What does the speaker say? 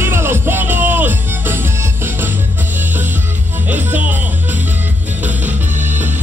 ¡Arriba los pomos! ¡Eso!